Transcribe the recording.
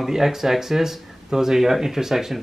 The x-axis, those are your intersection